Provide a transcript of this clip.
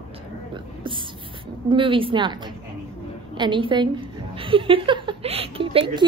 Movie snack. Like anything. Anything? Yeah. Okay, thank you.